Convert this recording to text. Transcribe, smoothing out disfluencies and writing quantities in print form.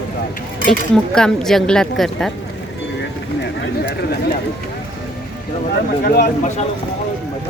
एक मुक्काम जंगलात करतात.